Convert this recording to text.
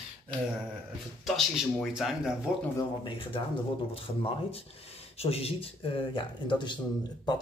Een fantastische mooie tuin. Daar wordt nog wel wat mee gedaan. Er wordt nog wat gemaaid. Zoals je ziet, ja, en dat is dan het pad.